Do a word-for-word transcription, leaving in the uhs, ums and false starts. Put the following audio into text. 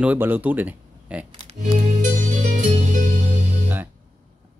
Nối Bluetooth đây này. Đây. Đây.